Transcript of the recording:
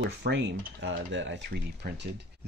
Frame that I 3D printed.